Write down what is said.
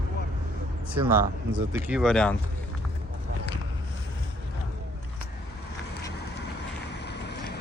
Ціна за такий варіант.